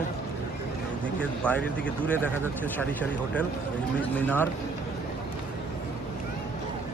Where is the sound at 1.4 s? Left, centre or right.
Centre.